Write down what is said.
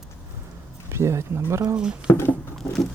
5 набрали.